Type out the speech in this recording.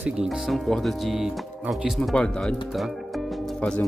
Seguinte, são cordas de altíssima qualidade, tá? Vou fazer um